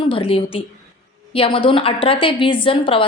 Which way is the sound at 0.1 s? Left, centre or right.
Left.